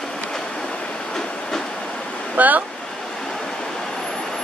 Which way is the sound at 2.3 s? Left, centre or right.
Right.